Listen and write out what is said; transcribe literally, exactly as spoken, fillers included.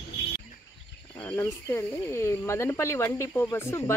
నమస్తే అండి. Madanapalle one depot bus.